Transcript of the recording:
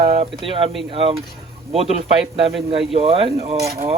Ito yung aming boodle fight namin ngayon. Oo.